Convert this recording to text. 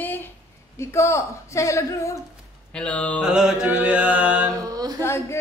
Diko, saya hello dulu. Hello. Halo Ci William. Lagi.